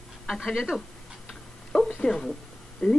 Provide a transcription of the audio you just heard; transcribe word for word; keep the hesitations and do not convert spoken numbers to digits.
À très bientôt. Observons.